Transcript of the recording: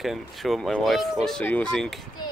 Can show my wife also using.